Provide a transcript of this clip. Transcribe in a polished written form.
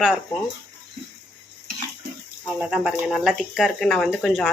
இருக்கும். அவ்வளோதான் பாருங்கள், நல்லா திக்காக இருக்குது. நான் வந்து கொஞ்சம்.